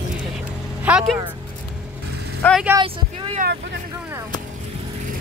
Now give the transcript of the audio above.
How can? Alright guys, so here we are. We're gonna go now.